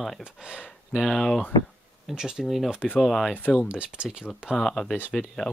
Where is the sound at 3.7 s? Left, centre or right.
Centre.